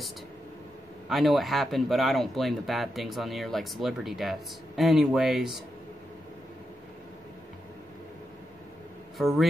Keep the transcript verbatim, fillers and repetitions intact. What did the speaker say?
I know it happened, but I don't blame the bad things on the air like celebrity deaths. Anyways, for real.